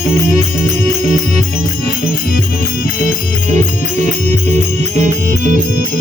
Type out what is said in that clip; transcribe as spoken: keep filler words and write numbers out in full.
(no speech)